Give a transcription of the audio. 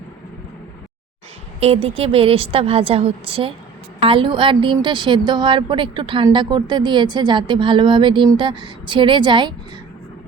এদিকে বেরেস্তা ভাজা হচ্ছে। আলু আর ডিমটা সেদ্ধ হওয়ার পর একটু ঠান্ডা করতে দিয়েছে, যাতে ভালোভাবে ডিমটা ছেড়ে যায়।